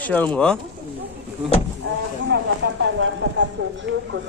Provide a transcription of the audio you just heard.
5,5га.